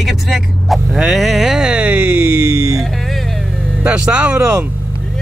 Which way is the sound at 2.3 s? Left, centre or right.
Right.